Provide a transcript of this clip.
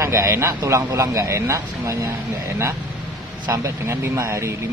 Nggak enak, tulang-tulang nggak enak, semuanya nggak enak. Sampai dengan 5 hari.